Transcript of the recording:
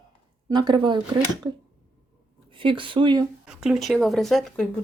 Накриваю кришкою, фіксую, включила в розетку і буду.